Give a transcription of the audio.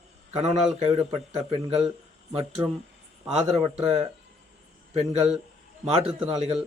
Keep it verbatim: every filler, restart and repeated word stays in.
கணவனால் கைவிடப்பட்ட பெண்கள் மற்றும் ஆதரவற்ற பெண்கள், மாற்றுத்திறனாளிகள்.